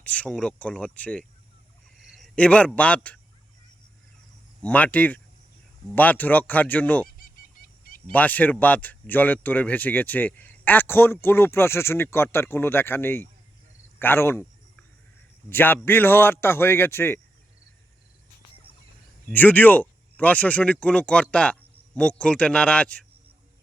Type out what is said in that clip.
সংরক্ষণ হচ্ছে। এবার বাঁধ, মাটির বাঁধ রক্ষার জন্য বাঁশের বাঁধ জলের তোড়ে ভেসে গেছে। এখন কোনো প্রশাসনিক কর্তার কোনো দেখা নেই, কারণ যা বিল হওয়ার তা হয়ে গেছে। যদিও প্রশাসনিক কোনো কর্তা মুখ খুলতে নারাজ।